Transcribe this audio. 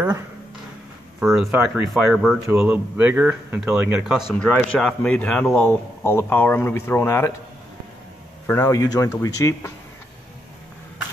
For the factory Firebird to a little bigger until I can get a custom drive shaft made to handle all the power I'm going to be throwing at it. For now, U-joint will be cheap.